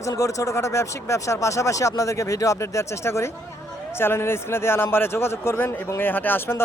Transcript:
একজন গরু ছোটোখাটো ব্যবসায়িক, ব্যবসার পাশাপাশি আপনাদেরকে ভিডিও আপডেট দেওয়ার চেষ্টা করি। চ্যানেলের স্ক্রিনে দেওয়া নাম্বারে যোগাযোগ করবেন এবং এই হাটে আসবেন।